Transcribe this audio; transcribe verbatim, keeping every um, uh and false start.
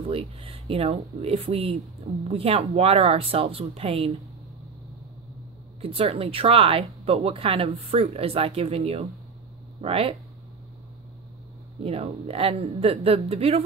You know, if we, we can't water ourselves with pain. You could certainly try, but what kind of fruit is that giving you, right? You know, and the, the, the beautiful